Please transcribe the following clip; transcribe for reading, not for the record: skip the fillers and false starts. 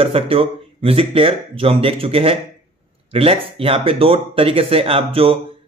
कर सकते हो। म्यूजिक प्लेयर जो हम देख चुके हैं। रिलैक्स, यहाँ पे दो तरीके से आप जो